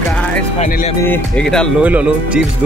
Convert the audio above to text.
Guys, finally আমি এইকেইটা লৈ ল'লোঁ চিপছ।